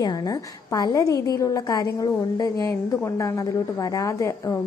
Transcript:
ആണ്. പല രീതിയിലുള്ള കാര്യങ്ങളും ഉണ്ട്. ഞാൻ എന്തുകൊണ്ടാണ് അതിലോട്ട് വരാതെ.